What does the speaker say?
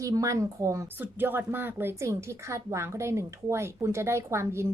ที่มั่นคง สุดยอดมากเลยสิ่งที่คาดหวังก็ได้หนึ่งถ้วย คุณจะได้ความยิน